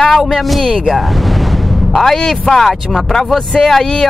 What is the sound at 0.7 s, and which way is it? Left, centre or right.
Speech, centre.